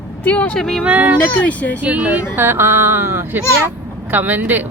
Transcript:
ഷമീമ. മുന്നൊക്കെ വിശേഷം. ആ ഷെഫിയ കമന്റ്.